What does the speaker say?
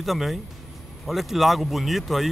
Também. Olha que lago bonito aí.